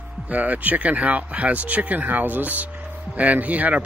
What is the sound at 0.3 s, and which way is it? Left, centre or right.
Speech, right.